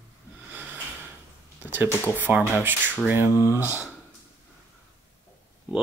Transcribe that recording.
The typical farmhouse trims.